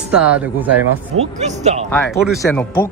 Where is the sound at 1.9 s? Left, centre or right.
Centre.